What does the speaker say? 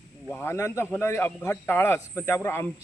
वाहनांचा होणारे अपघात टाळाच, पण त्याबरोबर आमची.